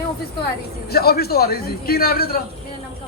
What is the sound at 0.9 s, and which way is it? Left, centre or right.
A man's voice, left.